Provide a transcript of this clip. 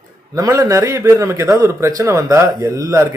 நம்மள நிறைய பேர் நமக்கு ஏதாவது ஒரு பிரச்சனை வந்தா எல்லார்கிட்டயும்